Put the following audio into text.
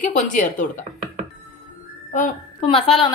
കൊഞ്ച് ചേർത്ത് കൊടുക്കാം. അപ്പോൾ മസാല.